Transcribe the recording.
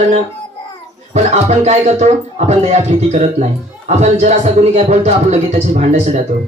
पण आपण काय करतो? आपण दया प्रीती करत नाही. आपण जरासा कोणी काय बोलतो, आपण लगेच त्याचे भांडण्यासाठी जातो.